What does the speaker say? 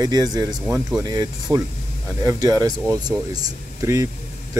IDS there is 128 full, and FDRS also is 3.